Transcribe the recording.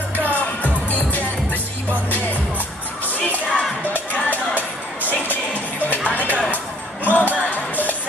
이제 씹었네. 시간 가도 식지 않을 걸. 뭐만.